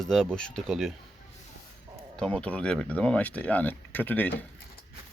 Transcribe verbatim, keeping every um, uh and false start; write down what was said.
Daha boşlukta kalıyor. Tam oturur diye bekledim ama işte yani kötü değil.